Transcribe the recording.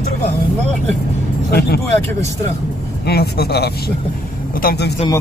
Trwałem, no ale nie było jakiegoś strachu. No to zawsze. No tamtym w tym.